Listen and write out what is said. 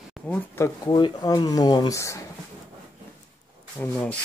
Вот такой анонс у нас.